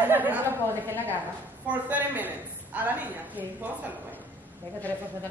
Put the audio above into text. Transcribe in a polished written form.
Que tú lo pones, que la agarra. For 30 minutes. A la niña. Sí. Pónselo, eh. Ve que teléfono.